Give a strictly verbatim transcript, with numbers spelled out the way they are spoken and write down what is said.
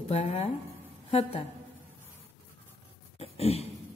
ઊભા હતા.